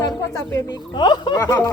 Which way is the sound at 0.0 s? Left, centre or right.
Left.